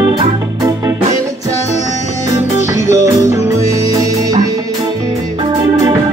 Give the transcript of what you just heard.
Anytime she goes away.